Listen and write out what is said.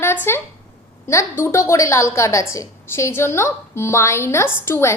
আছে না, দুটো করে লাল কার্ড আছে, সেই জন্য -2।